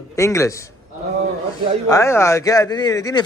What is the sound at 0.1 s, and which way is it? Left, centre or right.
Speech, centre.